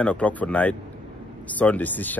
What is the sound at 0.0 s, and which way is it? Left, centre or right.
Speech, centre.